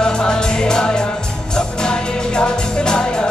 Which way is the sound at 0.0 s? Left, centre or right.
Centre.